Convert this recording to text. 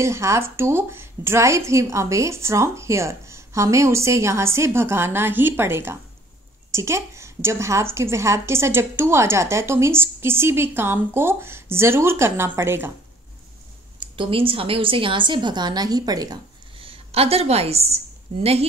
Have to drive him away from here, हमें उसे यहाँ से भगाना ही पड़ेगा। ठीक है, जब हैव के साथ जब टू आ जाता है तो मीन्स किसी भी काम को जरूर करना पड़ेगा, तो मीन्स हमें उसे यहाँ से भगाना ही पड़ेगा। अदरवाइज, नहीं।